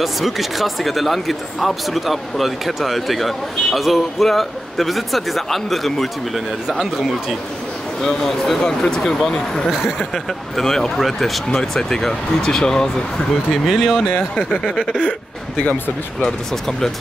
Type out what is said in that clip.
Das ist wirklich krass, Digga. Der Laden geht absolut ab. Oder die Kette halt, Digga. Also, Bruder, der Besitzer, dieser andere Multimillionär, dieser andere Multi. Ja, Mann, auf jeden Fall ein Critical Bunny. Der neue ApoRed der Neuzeit, Digga. Mythischer Hase. Multimillionär. Digga, Mr. Beast Schokolade, das war's komplett.